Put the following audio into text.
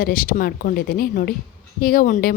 Rest ಮಾಡ್ಕೊಂಡಿದ್ದೀನಿ ನೋಡಿ. ಈಗ ಉಂಡೆ.